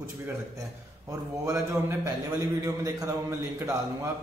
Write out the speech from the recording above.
कुछ भी कर सकते हैं। और वो वाला जो हमने पहले वाली वीडियो में देखा था वो मैं लिंक डाल दूंगा।